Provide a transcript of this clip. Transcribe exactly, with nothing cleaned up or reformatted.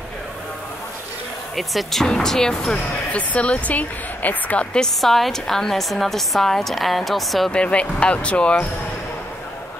It's a two-tier facility. It's got this side and there's another side and also a bit of an outdoor.